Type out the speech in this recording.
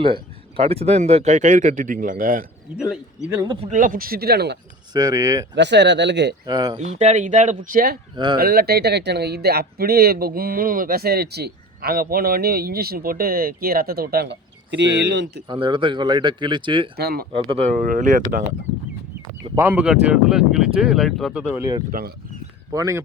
இல்லை, கடிச்சு தான் இந்த கயிறு கட்டிட்டீங்களாங்க? இதில் வந்து புட்டெல்லாம் பிடிச்சி சுற்றிட்டானுங்க. சரி. விஷம் ஏறாத அளவுக்கு. இதாட பிடிச்ச நல்லா டைட்டாக கட்டிட்டானுங்க. இது அப்படியே இப்போ கும்முன்னு விஷம் ஏறிடுச்சு. அங்கே போன உடனே இன்ஜெக்ஷன் போட்டு கீழே ரத்தத்தை விட்டாங்க. கிரியையில் வந்து அந்த இடத்த லைட்டாக கிழிச்சு ஆமாம், ரத்தத்தை வெளியே எடுத்துட்டாங்க. இந்த பாம்பு கடிச்ச இடத்துல கிழிச்சு லைட் ரத்தத்தை வெளியே எடுத்துட்டாங்க. இப்போ நீங்கள்.